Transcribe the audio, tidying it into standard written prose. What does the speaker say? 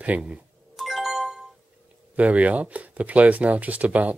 Ping. There we are. The player's now just about